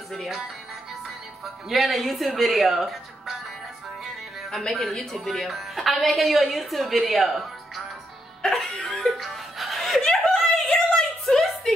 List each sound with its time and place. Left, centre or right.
1.4 s a woman's voice: centre
4.5 s a woman's voice: centre
8.4 s music: centre
10.0 s a sound: centre